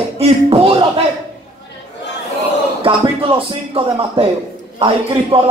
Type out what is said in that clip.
Y puro de. Capítulo 5 de Mateo. Ahí Cristo habla.